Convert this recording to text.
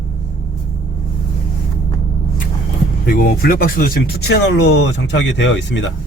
그리고 블랙박스도 지금 2채널로 장착이 되어 있습니다.